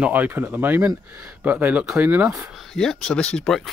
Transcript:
Not open at the moment, but they look clean enough. Yep, so this is breakfast.